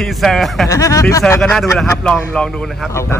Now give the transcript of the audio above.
Teaser ก็น่าดูแล้วครับ ลองดูนะครับติดตาม